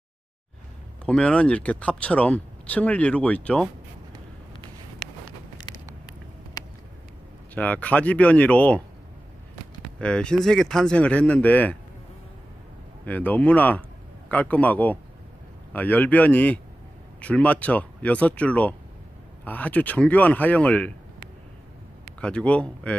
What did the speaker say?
보면은 이렇게 탑처럼 층을 이루고 있죠. 자, 가지변이로 흰색이 탄생을 했는데 너무나 깔끔하고 열변이 줄 맞춰 6줄로 아주 정교한 하형을 가지고